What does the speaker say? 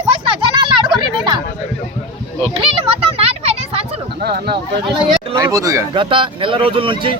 పోసిన జనాలను అడుగుర్రి నిన్న. నీళ్లు మొత్తం నానిపోయినాయి సంచులు. గత నెల రోజుల నుంచి.